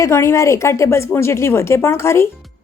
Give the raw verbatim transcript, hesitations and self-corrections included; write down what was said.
ઘણીવાર એકાદ table spoon જેટલી વધે પણ ખરી.